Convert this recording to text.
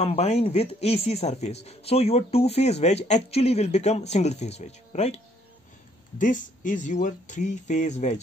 Combine with AC surface. So your two-phase wedge actually will become single phase wedge, right? This is your three-phase wedge.